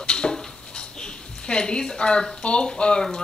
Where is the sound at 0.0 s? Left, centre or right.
Left.